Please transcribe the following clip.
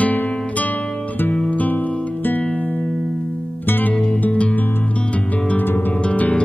(no speech)